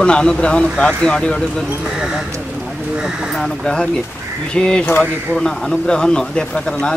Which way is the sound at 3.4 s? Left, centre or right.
Centre.